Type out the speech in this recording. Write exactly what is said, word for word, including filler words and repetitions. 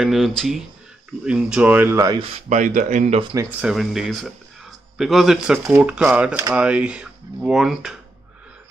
Energy to enjoy life by the end of next seven days. Because it's a court card, I want.